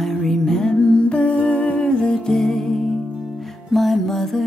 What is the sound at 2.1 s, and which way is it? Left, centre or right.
Music, centre.